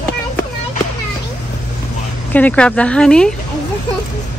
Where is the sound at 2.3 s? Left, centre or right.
Centre.